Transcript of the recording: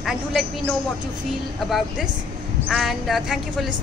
And do let me know what you feel about this. And thank you for listening.